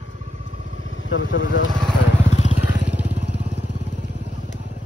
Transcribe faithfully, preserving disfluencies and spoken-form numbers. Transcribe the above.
चलो चलो जाओ।